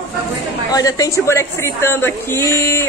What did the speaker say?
Olha, tem cheburek fritando aqui.